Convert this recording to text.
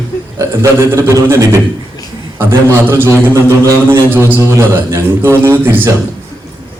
എന്താ അദ്ദേഹത്തിന്റെ പേര് പറഞ്ഞ നിതിൻ, അദ്ദേഹം മാത്രം ചോദിക്കുന്നത് എന്തുകൊണ്ടാണെന്ന് ഞാൻ ചോദിച്ചതുപോലെ അതാ ഞങ്ങൾക്ക് തോന്നിയത് തിരിച്ചാണ്.